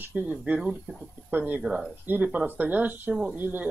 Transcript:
И в бирюльки тут никто не играет. Или по-настоящему, или